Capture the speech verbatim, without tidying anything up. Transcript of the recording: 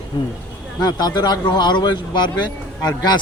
হুম। হ্যাঁ, তাদের আগ্রহ আরও বাড়বে। আর গাছ।